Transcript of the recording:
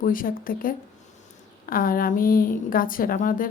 পুঁই শাক থেকে। আর আমি গাছের, আমাদের।